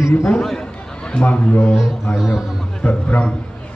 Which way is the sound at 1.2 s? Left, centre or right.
Left.